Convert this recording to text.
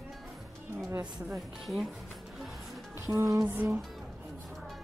Vamos ver essa daqui. 15.